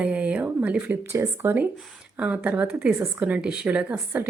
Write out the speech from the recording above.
అయ్యాయో మళ్ళీ ఫ్లిప్ చేసుకొని తర్వాత తీసేసుకున్నాను టిష్యూలోకి. అస్సలు.